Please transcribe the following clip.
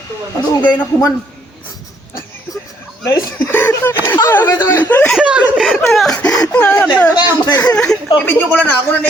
Madugay na kuman. Nice. Ano ba ito? I-video ko lang na ako na.